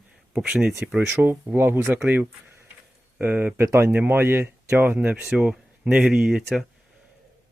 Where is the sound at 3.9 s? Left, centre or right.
Right.